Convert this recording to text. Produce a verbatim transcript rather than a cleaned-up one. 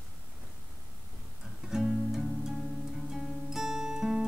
(no speech)